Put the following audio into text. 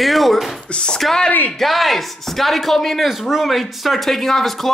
Ew, Scotty, guys! Scotty called me in his room and he started taking off his clothes.